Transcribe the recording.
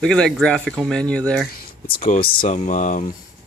Look at that graphical menu there. Let's go some.